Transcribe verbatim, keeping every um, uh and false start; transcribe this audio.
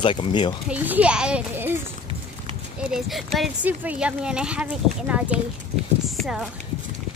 Like a meal. Yeah, it is. It is. But it's super yummy and I haven't eaten all day. So.